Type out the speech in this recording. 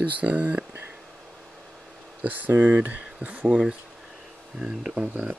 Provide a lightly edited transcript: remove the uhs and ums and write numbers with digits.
Is that the third, the fourth, and all that.